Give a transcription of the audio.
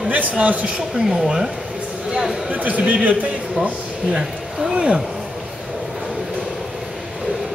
Dit is trouwens de shoppingmall, hè? Ja. Dit is de bibliotheek, man. Hier. Oh ja.